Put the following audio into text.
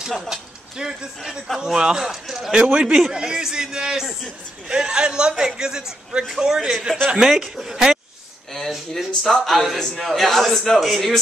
Dude, this is the coolest. Well, it would be. We're using this. I love it because it's recorded. Make hey. And he didn't stop Out of his nose. Yeah, out of his nose. He was.